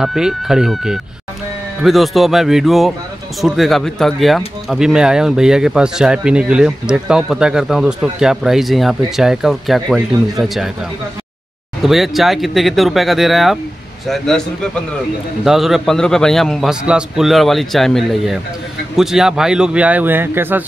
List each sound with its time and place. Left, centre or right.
0.0 s speech: centre
11.8 s speech: centre